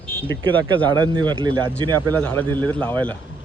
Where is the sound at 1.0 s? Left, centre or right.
Centre.